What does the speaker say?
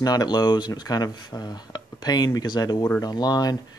Not at Lowe's, and it was kind of a pain because I had to order it online.